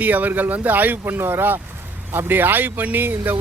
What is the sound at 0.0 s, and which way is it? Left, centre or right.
Speech, right.